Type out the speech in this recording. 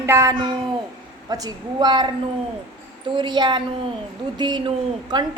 ભીંડાનું, પછી ગુવારનું, તુરિયાનું, દૂધીનું.